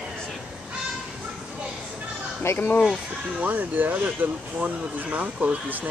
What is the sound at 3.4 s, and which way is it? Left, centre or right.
Speech, right.